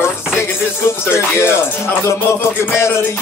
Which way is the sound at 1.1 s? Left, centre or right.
Left.